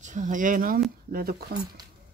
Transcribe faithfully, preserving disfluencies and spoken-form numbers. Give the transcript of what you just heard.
자, 얘는 레드콘.